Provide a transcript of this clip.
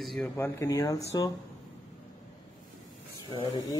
Is your balcony also. It's very